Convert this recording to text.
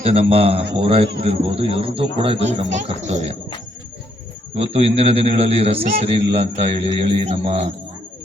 ನಮ್ಮ ಪೌರಾಯುಕ್ತರಿರ್ಬೋದು, ಎಲ್ಲರದ್ದು ಕೂಡ ಇದು ನಮ್ಮ ಕರ್ತವ್ಯ. ಇವತ್ತು ಇಂದಿನ ದಿನಗಳಲ್ಲಿ ರಸ್ತೆ ಸರಿ ಇಲ್ಲ ಅಂತ ಹೇಳಿ ಹೇಳಿ ನಮ್ಮ.